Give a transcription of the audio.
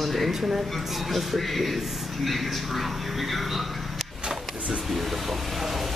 On the internet as they please. This is beautiful.